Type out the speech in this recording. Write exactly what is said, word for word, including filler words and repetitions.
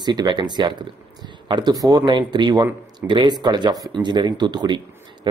Seat வேகன்சியாக இருக்குது. அடுத்து four nine three one Grace College of Engineering, Thoothukudi.